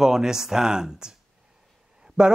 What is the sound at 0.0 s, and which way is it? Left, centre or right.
Speech, centre.